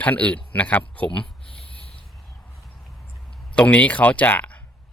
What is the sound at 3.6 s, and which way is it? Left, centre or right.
Speech, centre.